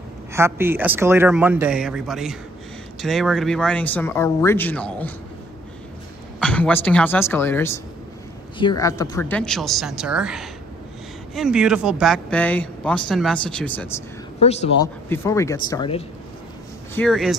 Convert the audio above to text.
Happy Escalator Monday, everybody. Today we're going to be riding some original Westinghouse escalators here at the Prudential Center in beautiful Back Bay, Boston, Massachusetts. First of all, before we get started, here is